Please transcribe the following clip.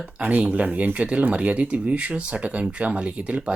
आणि इंग्लंड यांच्यातील मर्यादित 20 षटकांच्या मालिकेतील.